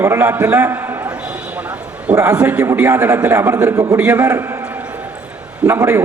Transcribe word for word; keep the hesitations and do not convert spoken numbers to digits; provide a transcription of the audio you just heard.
வரலாற்றில் ஒரு அசைக்க முடியாத இடத்துல அமர்ந்திருக்கக்கூடியவர் நம்முடைய.